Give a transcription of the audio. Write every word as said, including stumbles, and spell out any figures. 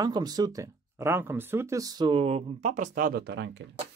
Rankom siūti. Rankom siūti su paprasta adata rankinė.